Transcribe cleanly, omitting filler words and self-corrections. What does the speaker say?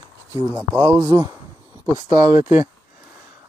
Хотів на паузу поставити.